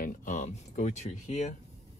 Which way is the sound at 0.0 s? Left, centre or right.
Left.